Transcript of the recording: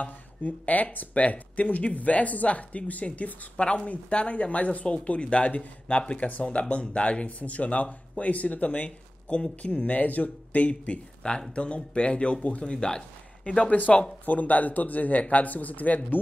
Um expert. Temos diversos artigos científicos para aumentar ainda mais a sua autoridade na aplicação da bandagem funcional, conhecida também como kinesiotape, tá? Então não perde a oportunidade. Então, pessoal, foram dados todos esses recados. Se você tiver dúvidas,